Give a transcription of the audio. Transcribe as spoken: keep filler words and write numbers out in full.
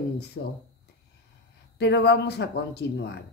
Pero vamos a continuar.